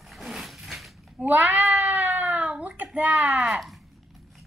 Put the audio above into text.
Wow, look at that.